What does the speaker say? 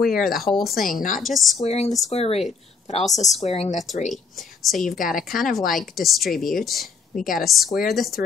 The whole thing, not just squaring the square root, but also squaring the 3. So you've got to kind of like distribute. We got to square the 3.